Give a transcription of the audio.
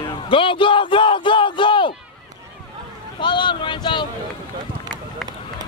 Go, go, go, go, go! Follow on, Lorenzo.